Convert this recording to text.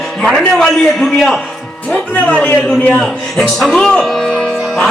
मरने वाली है दुनिया, भोगने वाली है दुनिया. एक सांगू.